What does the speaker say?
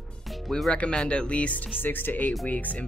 We recommend at least 6 to 8 weeks in